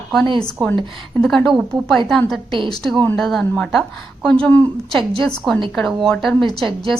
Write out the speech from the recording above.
తక్కువనే వేసుకోండి, ఎందుకంటే ఉప్పు ఉప్పు అయితే అంత టేస్ట్గా ఉండదు అనమాట. కొంచెం చెక్ చేసుకోండి, ఇక్కడ వాటర్ మీరు చెక్.